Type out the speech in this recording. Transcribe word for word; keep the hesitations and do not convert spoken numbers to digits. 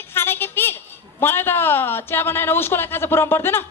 खाना के पिर। मलाई त चिया बनाएन, उसको लागि खाजा पुऱ्याउनु पर्दैन।